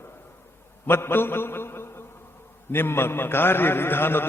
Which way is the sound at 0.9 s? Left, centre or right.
Left.